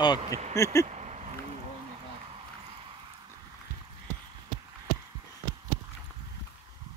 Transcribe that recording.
Okay.